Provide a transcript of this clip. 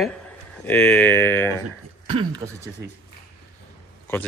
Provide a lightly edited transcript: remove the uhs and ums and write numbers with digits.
Cosa ci si? Cosa.